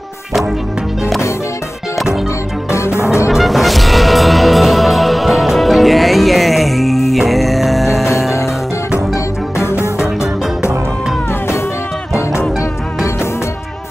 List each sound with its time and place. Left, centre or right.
2.7 s music: left
3.3 s music: centre
9.1 s music: left